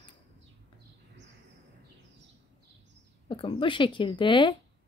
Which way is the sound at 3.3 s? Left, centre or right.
Left.